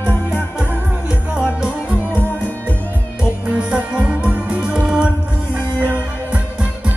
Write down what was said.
อยากไป กอดนอน อกสะท้อนที่นอนคนเดียว